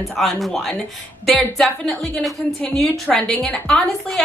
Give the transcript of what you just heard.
On one. They're definitely going to continue trending, and honestly,